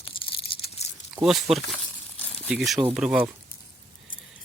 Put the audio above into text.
Косфорд, тільки що обривав.